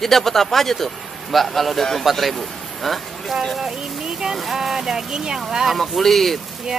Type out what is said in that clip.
Dia dapat apa aja tuh, Mbak, kalau 24.000? Hah? Kalau ini kan daging yang large. Sama kulit. Iya.